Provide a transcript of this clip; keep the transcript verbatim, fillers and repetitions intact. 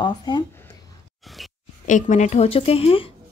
Of है। एक minute हो चुके हैं।